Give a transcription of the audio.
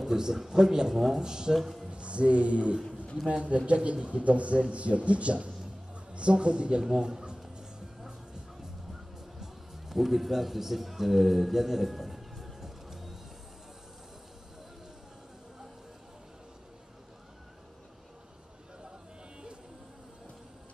De cette première manche, c'est Iman Jakani qui est en selle sur Ticha, sans faute également au départ de cette dernière épreuve.